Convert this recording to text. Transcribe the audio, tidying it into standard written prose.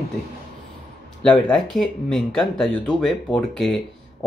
La verdad es que me encanta YouTube porque